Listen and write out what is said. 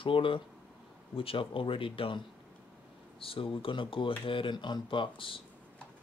Controller, which I've already done. So we're gonna go ahead and unbox.